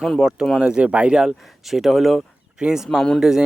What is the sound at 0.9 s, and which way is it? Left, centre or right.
Speech, right.